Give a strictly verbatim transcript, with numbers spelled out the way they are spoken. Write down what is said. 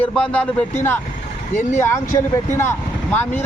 నిర్బంధాలు పెట్టినా, ఎన్ని ఆంక్షలు పెట్టినా మా మీద.